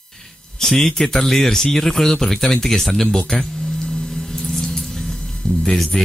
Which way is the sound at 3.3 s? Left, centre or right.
Centre.